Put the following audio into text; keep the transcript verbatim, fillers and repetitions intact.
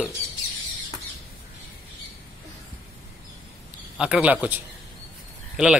అక్కడికి లాక్కొచ్చి ఇలా.